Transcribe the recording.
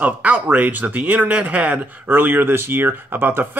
Of outrage that the internet had earlier this year about the